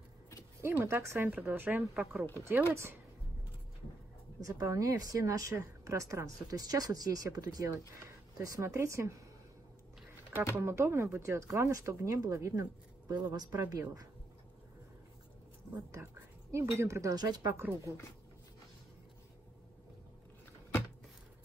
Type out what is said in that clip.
И мы так с вами продолжаем по кругу делать, заполняя все наши пространства. То есть сейчас вот здесь я буду делать. То есть смотрите, как вам удобно будет делать. Главное, чтобы не было видно было у вас пробелов. Вот так. И будем продолжать по кругу.